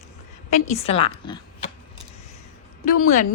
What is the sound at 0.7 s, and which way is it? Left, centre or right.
Speech, centre.